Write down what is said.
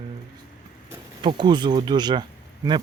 По кузову дуже.